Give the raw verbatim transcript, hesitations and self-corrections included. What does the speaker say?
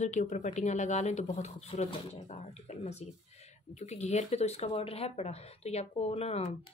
के ऊपर पट्टियाँ लगा लें तो बहुत खूबसूरत बन जाएगा आर्टिकल मज़ीद, क्योंकि घेर पे तो इसका बॉर्डर है पड़ा, तो ये आपको ना।